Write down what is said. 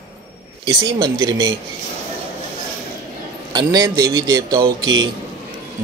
इसी मंदिर में अन्य देवी देवताओं की।